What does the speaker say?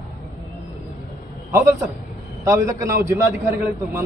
ಹೌದಲ್ಲ ಸರ್? ತಾವು ಇದಕ್ಕೆ ನಾವು ಜಿಲ್ಲಾಧಿಕಾರಿಗಳಿಗೆ.